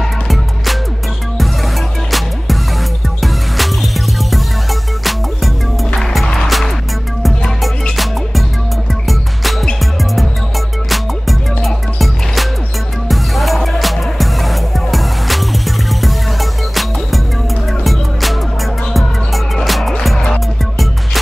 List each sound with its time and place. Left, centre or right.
2.0 s music: centre
5.9 s music: centre
9.4 s music: centre
10.9 s music: centre
18.9 s music: centre